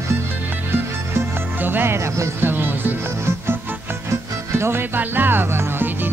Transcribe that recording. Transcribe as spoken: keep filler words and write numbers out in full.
Dov'era questa musica? Dove ballavano i